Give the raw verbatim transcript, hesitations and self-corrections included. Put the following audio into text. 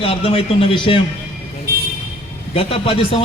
అర్థమవుతున్న విషయం, గత పది సంవత్సరాలు.